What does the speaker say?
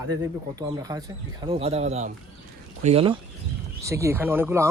ছাদে দেখবে কত আম রাখা আছে, এখানেও গাদা গাদা আম হয়ে গেল। সে কি এখানে অনেকগুলো আম।